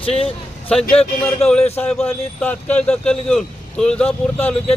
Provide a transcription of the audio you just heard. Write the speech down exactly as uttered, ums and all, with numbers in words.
संजय कुमार ढवळे साहेबांनी तात्काळ दखल घेऊन तुळजापूर तालुक्यात.